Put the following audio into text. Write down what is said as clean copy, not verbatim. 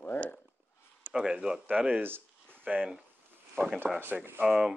Right. Okay, look, that is fan-fucking-tastic.